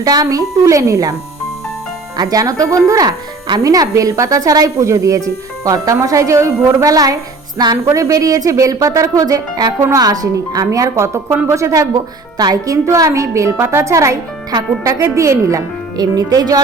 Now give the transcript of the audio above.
আমি তুলে নিলাম। আর জানো তো বন্ধুরা, আমি না বেলপাতা ছাড়াই পুজো দিয়েছি। কর্তামশাই যে ওই ভোরবেলায় স্নান করে বেরিয়েছে বেলপাতার খোঁজে, এখনও আসেনি। আমি আর কতক্ষণ বসে থাকবো, তাই কিন্তু আমি বেলপাতা ছাড়াই ঠাকুরটাকে দিয়ে নিলাম। এমনিতেই জল।